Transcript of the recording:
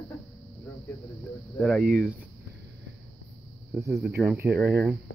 Drum kit that is yours today. That I used. This is the drum kit right here.